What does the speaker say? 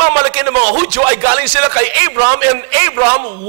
Malaki ng mga Hudyo ay galing sila kay Abraham, and Abraham